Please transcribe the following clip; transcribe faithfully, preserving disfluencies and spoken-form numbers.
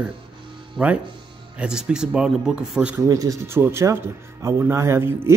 Right? As it speaks about in the book of First Corinthians, the twelfth chapter, I will not have you